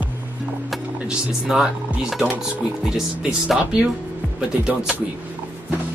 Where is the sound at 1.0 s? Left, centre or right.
Centre.